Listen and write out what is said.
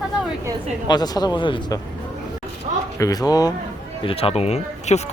찾아볼게요, 제가. 아, 진짜 찾아보세요, 진짜. 여기서 이제 자동 키오스크.